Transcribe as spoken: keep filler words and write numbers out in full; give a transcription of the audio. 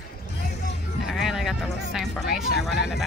All right, I got the same formation running the back.